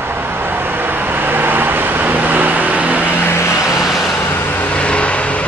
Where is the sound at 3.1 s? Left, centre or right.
Left.